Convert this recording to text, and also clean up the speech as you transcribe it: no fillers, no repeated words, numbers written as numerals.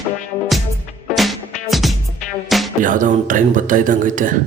ಯಾವುದೋ ಒಂದು ಟ್ರೈನ್ ಬರ್ತಾ ಇದ್ದಂಗೈತೆ.